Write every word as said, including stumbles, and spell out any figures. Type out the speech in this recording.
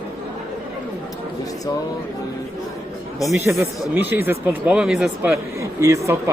Wiesz co? Bo mi się, ze, mi się i ze SpongeBobem, i ze Sp- i z South.